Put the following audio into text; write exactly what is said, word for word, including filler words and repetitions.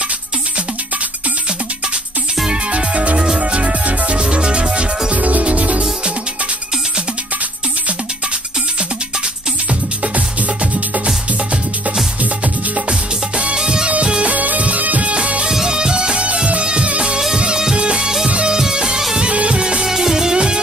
(no speech)